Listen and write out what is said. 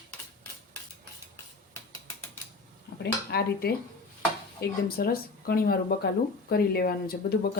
આપણે આ રીતે એકદમ સરસ કણીવાળું બકાલું કરી લેવાનું છે. બધું.